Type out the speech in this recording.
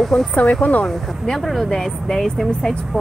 Condição econômica. Dentro do DS10 temos 7